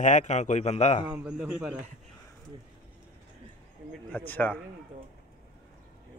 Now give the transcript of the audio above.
है कहाँ कोई बंदा? हाँ, बंदा ऊपर है। अच्छा।